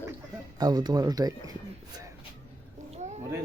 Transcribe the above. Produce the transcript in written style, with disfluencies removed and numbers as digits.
আবু তোমার ওটাই।